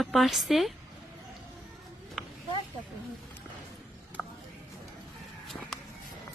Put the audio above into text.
পারছে।